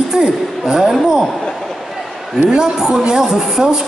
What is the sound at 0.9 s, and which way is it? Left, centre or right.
Speech, centre.